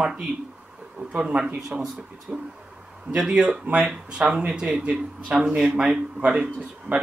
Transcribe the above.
মাটি, উঠোন মাটি সমস্ত কিছু। যদিও মায়ের সামনে যে সামনে মায়ের ঘরের বাড়ি।